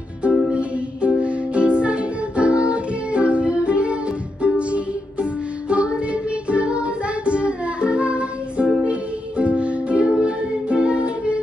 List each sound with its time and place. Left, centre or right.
0.5 s music: right